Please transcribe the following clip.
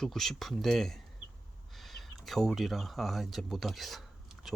주고 싶은데 겨울이라 이제 못하겠어.